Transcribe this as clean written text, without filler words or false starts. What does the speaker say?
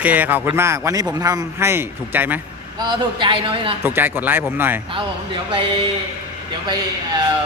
เคขอบคุณมาก วันนี้ผมทำให้ถูกใจไหม ก็ถูกใจน้อยนะ ถูกใจกดไลค์ผมหน่อย ครับผมเดี๋ยวไป